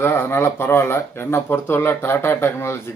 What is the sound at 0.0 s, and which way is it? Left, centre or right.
A man's voice, left.